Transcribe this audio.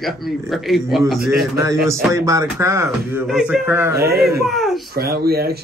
Got me brainwashed. You was swayed by the crowd. Yeah, what's the crowd? Hey, crowd reaction.